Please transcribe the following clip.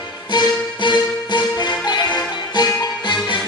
(no speech)